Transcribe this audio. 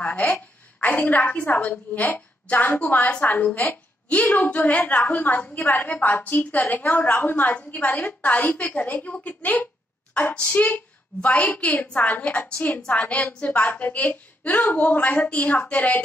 है, I think Rakhi Sawant ही है, जान कुमार सानू है, ये लोग जो है राहुल महाजन के बारे में बातचीत कर रहे हैं और राहुल महाजन के बारे में तारीफें कर रहे हैं कि वो कितने अच्छे वाइब के इंसान है, अच्छे इंसान है। उनसे बात करके वो हमारे साथ 3 हफ्ते रहे।